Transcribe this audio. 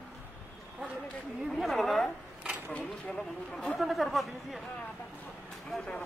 కూర్చుంటే సరిపోద్ది. ఈజీ.